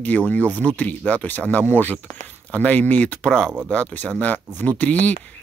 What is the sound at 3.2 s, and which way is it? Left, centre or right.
Speech, centre.